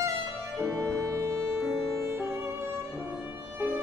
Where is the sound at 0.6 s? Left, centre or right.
Right.